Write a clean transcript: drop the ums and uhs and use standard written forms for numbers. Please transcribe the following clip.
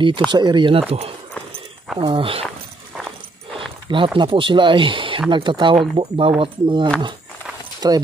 Dito sa area na to, lahat na po sila ay nagtatawag bawat mga tribal.